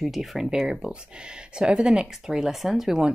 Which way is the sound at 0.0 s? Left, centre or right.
Centre.